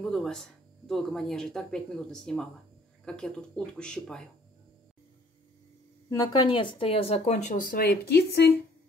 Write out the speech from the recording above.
Буду вас долго манежить. Так 5 минут наснимала, как я тут утку щипаю. Наконец-то я закончила своей птицей.